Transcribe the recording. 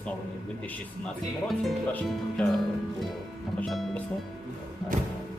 Заснований у 2017 році. Перше відкриття було на початку весни.